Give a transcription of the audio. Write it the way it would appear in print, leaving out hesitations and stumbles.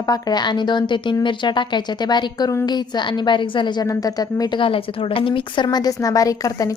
पाकळ्या आणि 2 ते 3 मिरच्या टाकायच्या, ते बारीक करून घ्यायचं आणि बारीक झाल्याच्या नंतर त्यात मीठ घालायचं थोडं. आणि मिक्सरमध्येच ना बारीक करताना.